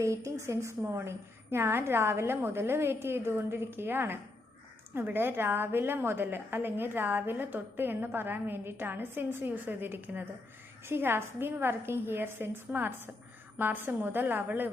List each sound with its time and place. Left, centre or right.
0.0 s a woman's voice: right